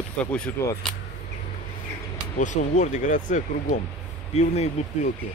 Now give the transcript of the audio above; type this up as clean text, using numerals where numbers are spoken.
В такой ситуации. Вот что в городе, городце кругом. Пивные бутылки.